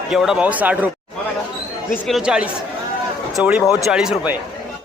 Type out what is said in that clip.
एवढा भाव 60 रुपये. 20 किलो 40. चवळी भाव 40 रुपये.